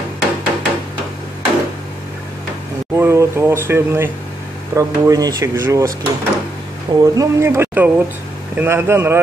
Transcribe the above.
Такой вот волшебный пробойничек жесткий. Вот, но мне это вот иногда нравится.